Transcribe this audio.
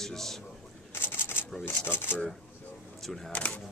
Just probably stuck for 2.5.